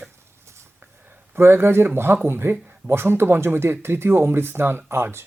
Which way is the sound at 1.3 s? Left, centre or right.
Right.